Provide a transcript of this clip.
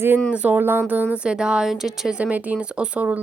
Sizin zorlandığınız ve daha önce çözemediğiniz o soruları.